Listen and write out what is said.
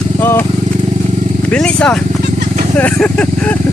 Oh. Bilis ah.